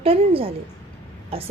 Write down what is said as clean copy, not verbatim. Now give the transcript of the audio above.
डॉक्टरीण झाली. असे.